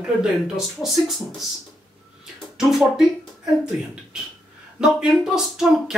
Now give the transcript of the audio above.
Calculate the interest for 6 months, 240 and 300. Now interest on